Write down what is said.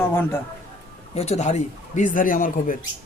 ঘন্টা। এ হচ্ছে ধাড়ি, 20 ধাড়ি আমার খোপের।